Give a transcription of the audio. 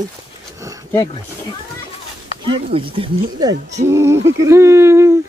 Kya kuch te mi da.